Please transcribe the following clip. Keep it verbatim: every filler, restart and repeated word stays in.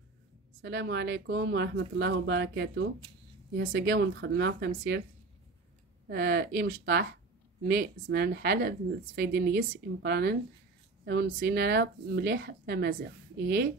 السلام عليكم ورحمة الله وبركاته. يا ساقا ونخدمة تمسيرت آه إمشطاح مي زمان الحال تفايدين يس إمقرانن ونسينا مليح تمازيغ. إيه.